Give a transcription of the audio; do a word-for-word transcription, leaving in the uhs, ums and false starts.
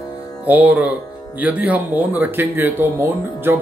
और यदि हम मौन रखेंगे तो मौन जब।